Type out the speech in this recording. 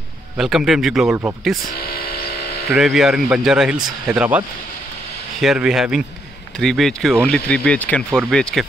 Welcome to MG Global Properties. Today we are in Banjara Hills, Hyderabad. Here we having 3 BHK, only 3 BHK and 4 BHK.